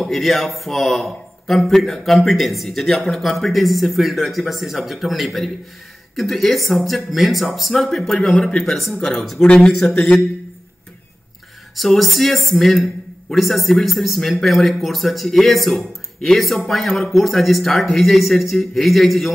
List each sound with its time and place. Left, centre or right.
0.0 s speech: centre
11.7 s speech: centre